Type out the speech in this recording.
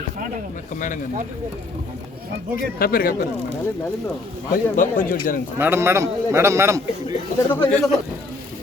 Madam గారు కప్పారు కప్పారు, కొంచెం జరండి. Madam, madam, madam, madam.